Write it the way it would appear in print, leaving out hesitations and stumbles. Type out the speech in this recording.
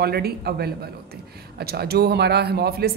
Already available होते हैं। अच्छा, जो हमारा हेमोफिलस।